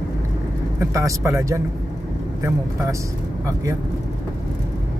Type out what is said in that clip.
Ang taas pala dyan, no? Tignan mo, taas. Akyat.